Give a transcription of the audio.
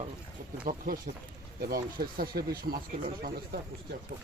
কর্তৃপক্ষ এবং স্বেচ্ছাসেবী সমাজ কল্যাণ সংস্থা কুষ্টিয়া।